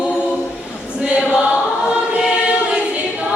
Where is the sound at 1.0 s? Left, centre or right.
Right.